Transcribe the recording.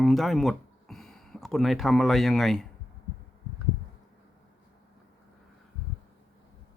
ำได้หมด คนไหนทำอะไรยังไง